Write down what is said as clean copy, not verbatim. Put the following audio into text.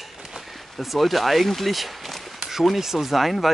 Das sollte eigentlich schon nicht so sein, weil